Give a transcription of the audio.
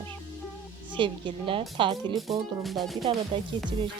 Sevgililer tatili Bodrum'da bir arada geçirirken.